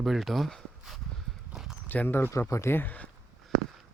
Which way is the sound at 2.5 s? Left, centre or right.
Left.